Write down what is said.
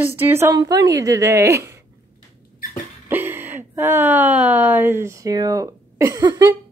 Just do something funny today. Ah, shoot.